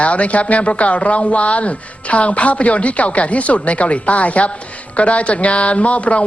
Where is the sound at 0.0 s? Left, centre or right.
Left.